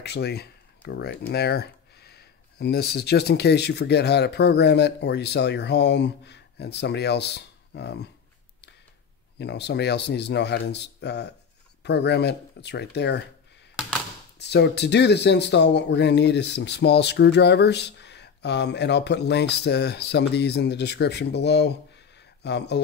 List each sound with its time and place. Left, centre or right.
0.0 s speech: left
9.4 s speech: left
14.4 s speech: left